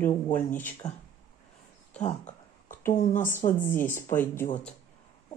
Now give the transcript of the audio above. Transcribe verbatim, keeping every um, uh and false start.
Треугольничка. Так, кто у нас вот здесь пойдет?